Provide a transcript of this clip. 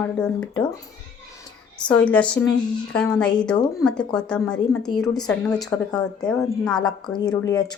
ಮಾಡೋದು ಅಂದ್ಬಿಟ್ಟು. ಸೊ ಇಲ್ಲಿ ಹಸಿಮೆಣ್ಸಿನ್ಕಾಯಿ ಒಂದು 5, ಮತ್ತು ಕೊತ್ತಂಬರಿ ಮತ್ತು ಈರುಳ್ಳಿ ಸಣ್ಣಗೆ ಹಚ್ಕೋಬೇಕಾಗುತ್ತೆ. ಒಂದು 4 ಈರುಳ್ಳಿ.